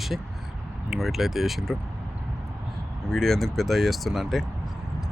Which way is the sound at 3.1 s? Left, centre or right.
Centre.